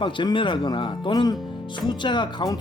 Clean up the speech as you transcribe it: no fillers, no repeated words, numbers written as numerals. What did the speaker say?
전멸하거나 또는 숫자가 카운트.